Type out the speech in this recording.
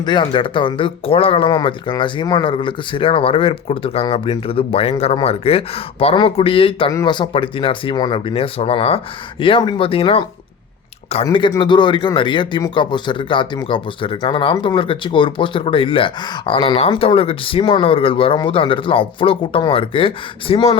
அந்த இடத்த வந்து கோலாகலமாக மாற்றிருக்காங்க. சீமான் அவர்களுக்கு சரியான வரவேற்பு கொடுத்துருக்காங்க அப்படின்றது பயங்கரமாக இருக்குது. பரமக்குடியை தன்வசப்படுத்தினார் சீமான் அப்படின்னே சொல்லலாம். ஏன் அப்படின்னு பார்த்தீங்கன்னா, கண்ணு கெட்டின தூரம் வரைக்கும் நிறைய திமுக போஸ்டர் இருக்குது, அதிமுக போஸ்டர் இருக்குது. ஆனால் நாம் தமிழர் கட்சிக்கு ஒரு போஸ்டர் கூட இல்லை. ஆனால் நாம் தமிழர் கட்சி சீமான் அவர்கள் வரும்போது அந்த இடத்துல அவ்வளோ கூட்டமாக இருக்குது. சீமான்.